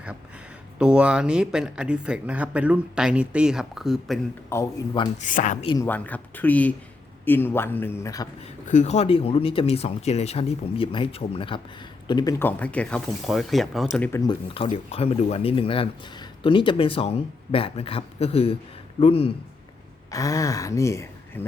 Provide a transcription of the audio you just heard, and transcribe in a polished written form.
ครับ ตัวนี้เป็น Artifact นะครับ เป็นรุ่น Trinity ครับ คือเป็น all in one 3 in 1 ครับ 3 in 1 1นะครับ คือข้อดีของรุ่นนี้จะมี2 generation ที่ผมหยิบมาให้ชมนะครับ ตัวนี้เป็นกล่องแพ็กเกจครับ ผมขอขยับแล้วตัวนี้เป็นหมึกของเขาเดี๋ยวค่อยมาดูกันนิดนึงแล้วกัน ตัวนี้จะเป็น 2 แบบนะครับ ก็คือรุ่น นี่เห็นไหม